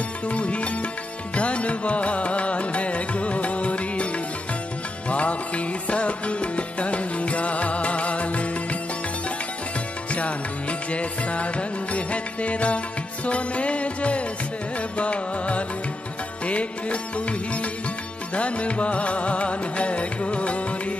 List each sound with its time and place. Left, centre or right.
0.3 s music: left
10.1 s music: left